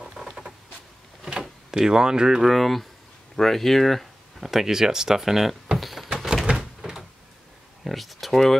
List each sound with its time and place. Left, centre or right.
0.0 s a sound: centre
1.2 s power windows: centre
2.4 s speech: centre
5.8 s a sound: centre
6.1 s door: centre
7.8 s speech: centre